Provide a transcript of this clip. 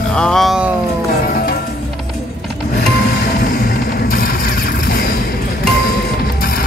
Oh.